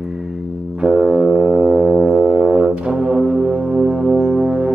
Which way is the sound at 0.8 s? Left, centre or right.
Centre.